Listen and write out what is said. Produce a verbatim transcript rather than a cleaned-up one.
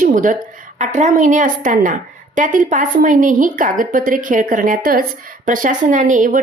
मुदत अठरा महिने असताना त्यातील पाच महिनेही कागदपत्रे खेळ करण्यातच प्रशासनाने व.